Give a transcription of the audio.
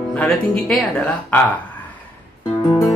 Nada tinggi E adalah A.